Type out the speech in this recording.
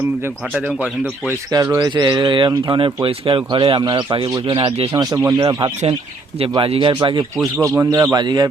ঘরটা দেখুন কত সুন্দর পরিষ্কার রয়েছে। এরকম ধরনের পরিষ্কার ঘরে আপনারা পাখি পুষবেন। আর যে সমস্ত বন্ধুরা ভাবছেন যে বাজিগার পাখি পুষবো, বন্ধুরা বাজিগার।